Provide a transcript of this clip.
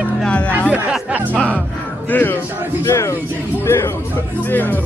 Nah. Deal, deal, deal, deal.